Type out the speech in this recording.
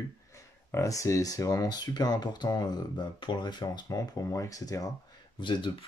Voilà, c'est vraiment super important pour le référencement, pour moi, etc. Vous êtes de